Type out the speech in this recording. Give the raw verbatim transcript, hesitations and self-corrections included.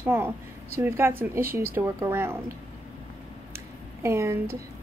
Small, so we've got some issues to work around. And